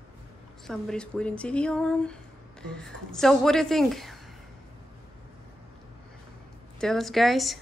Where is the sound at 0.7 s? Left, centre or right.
Centre.